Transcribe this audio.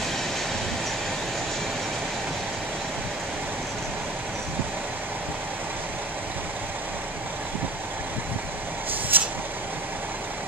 (no speech)